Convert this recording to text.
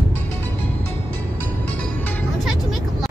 I'm trying to make a.